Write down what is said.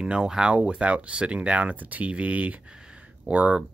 Know how without sitting down at the TV or